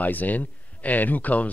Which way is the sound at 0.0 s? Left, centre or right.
Left.